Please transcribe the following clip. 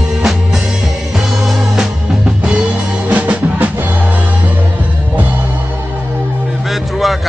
Le 23.